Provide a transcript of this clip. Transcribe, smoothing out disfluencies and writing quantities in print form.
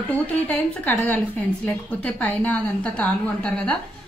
2-3 times కడగాలి friends, లేకపోతే పైన అదంతా తాలు అంటారు కదా,